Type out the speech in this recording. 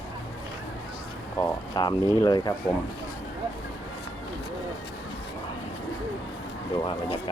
ก็ตามนี้เลยครับผม ดูฮะบรรยากาศ